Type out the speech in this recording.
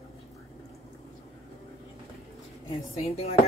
And same thing like